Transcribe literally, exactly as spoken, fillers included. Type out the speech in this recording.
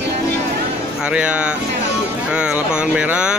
Area eh, lapangan merah.